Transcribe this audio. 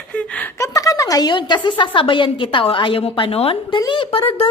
Kanta ka na ngayon kasi sasabayan kita o ayaw mo pa nun? Dali, para.